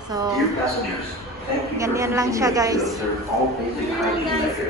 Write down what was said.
So, ganyan lang siya, guys.